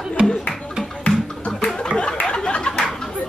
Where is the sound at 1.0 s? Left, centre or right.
Left.